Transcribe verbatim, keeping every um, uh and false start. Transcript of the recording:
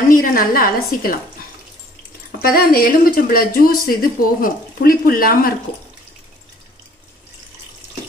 தண்ணீரை நல்லா அலசிக்கலாம். அப்போ தான் அந்த எலும்புச்சம்பழ ஜூஸ் இது போகும், புளிப்பு இல்லாமல் இருக்கும்.